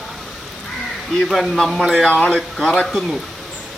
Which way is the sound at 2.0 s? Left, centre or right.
Left.